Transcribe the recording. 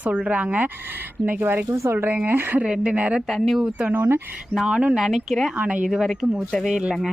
சொல்கிறாங்க. இன்றைக்கி வரைக்கும் சொல்கிறேங்க, 2 நேரம் தண்ணி ஊற்றணும்னு நானும் நினைக்கிறேன். ஆனால் இது வரைக்கும் ஊற்றவே இல்லைங்க.